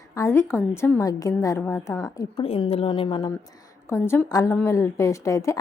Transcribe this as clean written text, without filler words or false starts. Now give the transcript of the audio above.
అది కొంచెం మగ్గిన తర్వాత ఇప్పుడు ఇందులోనే మనం కొంచెం అల్లం వెల్లుల్లి పేస్ట్ అయితే.